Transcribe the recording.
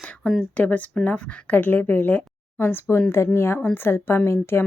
1 table spoon of ಕಡಲೆಬೇಳೆ, 1 spoon ಧನಿಯಾ, ಒಂದು ಸ್ವಲ್ಪ ಮೆಂತ್ಯ.